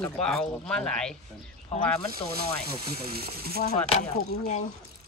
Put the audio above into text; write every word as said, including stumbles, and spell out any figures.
ก็บ่เอามาหลาย เพราะว่ามันโตน้อย เอาพี่ไปอีก ว่าตำโคกยัง